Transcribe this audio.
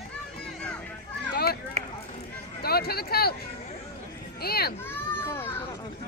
Throw it. Throw it to the coach. M.